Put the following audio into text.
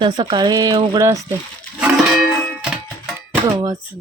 तर सकाळी उघडं असते गव्हाचं.